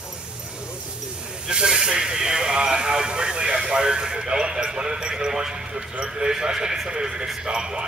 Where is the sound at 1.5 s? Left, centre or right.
Centre.